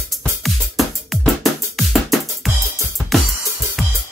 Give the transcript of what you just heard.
(no speech)